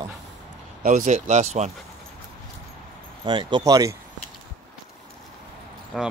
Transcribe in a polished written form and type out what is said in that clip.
That was it, last one. All right, go potty.